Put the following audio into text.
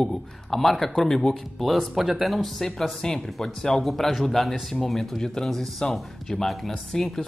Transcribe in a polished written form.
A marca Chromebook Plus pode até não ser para sempre, pode ser algo para ajudar nesse momento de transição de máquinas simples.